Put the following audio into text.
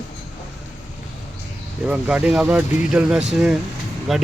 এবং গার্ডিং আপনার ডিজিটাল মেশিনে। গার্ডিং।